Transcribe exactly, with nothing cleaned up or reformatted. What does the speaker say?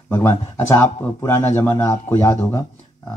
भगवान। अच्छा, आप पुराना जमाना आपको याद होगा।